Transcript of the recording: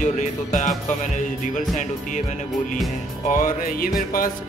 जो रेत होता है आपका, मैंने रिवर सैंड होती है, मैंने वो ली है। और ये मेरे पास